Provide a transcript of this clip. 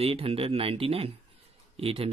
899, 800।